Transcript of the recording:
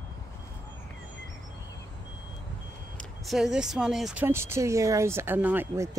So this one is 22 euros a night with